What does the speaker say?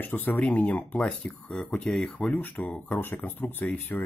Что со временем пластик, хоть я и хвалю, что хорошая конструкция и все.